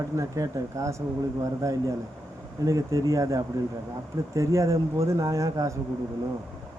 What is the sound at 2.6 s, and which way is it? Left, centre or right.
Speech, right.